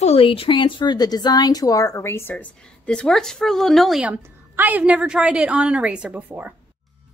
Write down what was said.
Fully transfer the design to our erasers. This works for linoleum. I have never tried it on an eraser before.